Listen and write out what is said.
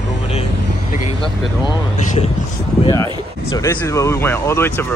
Over there. Nigga, he left it on. Yeah. So this is where we went all the way to.